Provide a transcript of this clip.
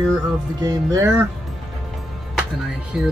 Of the game there, and I hear